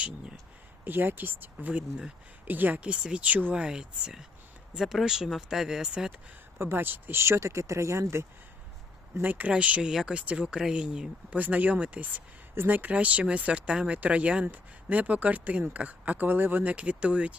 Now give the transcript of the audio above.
Якість видно, якість відчувається. Запрошуємо в Тавія Сад побачити, що таке троянди найкращої якості в Україні, познайомитись з найкращими сортами троянд не по картинках, а коли вони квітують.